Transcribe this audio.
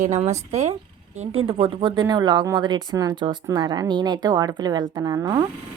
నమస్తే. ఏంటి ఇంత పొద్దు పొద్దున్నే వ్లాగ్ మొదలెట్టినాను చూస్తున్నారా? నేనైతే వాడపల్లి వెళ్తున్నాను.